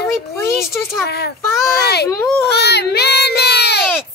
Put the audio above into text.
We please just have 5 more minutes?